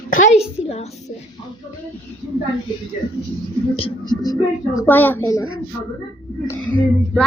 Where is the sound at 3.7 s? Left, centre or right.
Left.